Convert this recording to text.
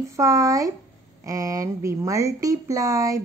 5 and we multiply.